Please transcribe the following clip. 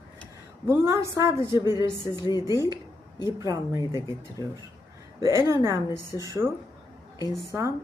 Bunlar sadece belirsizliği değil, yıpranmayı da getiriyor. Ve en önemlisi şu, insan